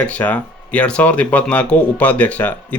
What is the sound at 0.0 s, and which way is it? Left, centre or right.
Speech, left.